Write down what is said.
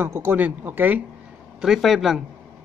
Kukunin, okay? 3.5 lang.